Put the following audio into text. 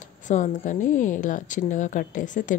So అందుకని ఇలా చిన్నగా కట్టేసి.